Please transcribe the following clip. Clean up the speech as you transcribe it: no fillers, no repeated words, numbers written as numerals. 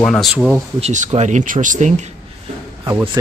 One as well, which is quite interesting. I would think.